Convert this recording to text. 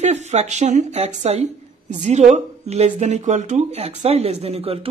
A fraction xi 0 less than equal to xi less than equal to.